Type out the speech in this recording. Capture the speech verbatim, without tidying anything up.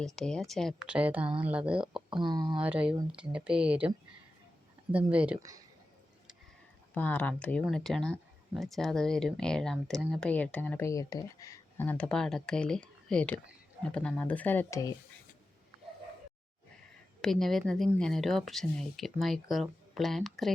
ചെയ്യുക. ചാപ്റ്റർ ഏതാണെന്നുള്ളത് ഓരോ യൂണിറ്റിന്റെ പേരും ഇതും വരും. അപ്പോൾ ആറാമത്തെ യൂണിറ്റാണ് വെച്ചാൽ അത് വരും. ഏഴാമത്തേന് പെയ്യട്ടെ, അങ്ങനെ പെയ്യട്ടെ, അങ്ങനത്തെ പാടൊക്കെ അതിൽ വരും. അപ്പോൾ നമ്മളത് സെലക്ട് ചെയ്യും. പിന്നെ വരുന്നത് ഇങ്ങനെ ഒരു ഓപ്ഷൻ ആയിരിക്കും, മൈക്രോ പ്ലാൻ.